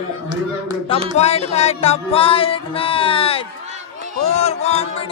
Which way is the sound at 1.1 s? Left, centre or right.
Left.